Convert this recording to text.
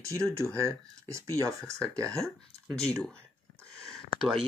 0 जो है इस P of x का क्या है, 0 है। तो आइए।